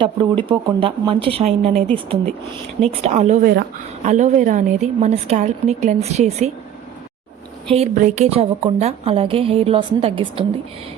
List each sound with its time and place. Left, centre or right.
0.0 s a woman's voice: right
2.8 s a woman's voice: right
7.7 s a woman's voice: right